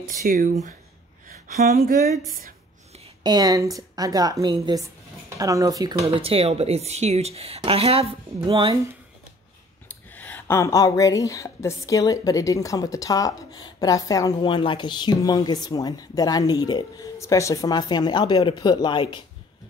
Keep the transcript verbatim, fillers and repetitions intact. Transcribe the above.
To Home Goods, and I got me this, I don't know if you can really tell, but it's huge. I have one um, already, the skillet, but it didn't come with the top. But I found one, like a humongous one that I needed, especially for my family. I'll be able to put like